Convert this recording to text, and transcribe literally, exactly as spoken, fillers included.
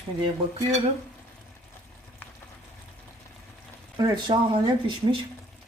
Mi diye bakıyorum. Evet, şahane pişmiş.